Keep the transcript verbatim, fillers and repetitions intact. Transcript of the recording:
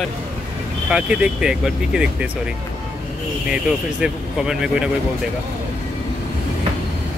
खा के देखते हैं एक बार, पी के देखते हैं, सॉरी, नहीं तो फिर से कमेंट में कोई ना कोई बोल देगा।